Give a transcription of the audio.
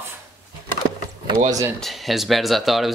It wasn't as bad as I thought it was.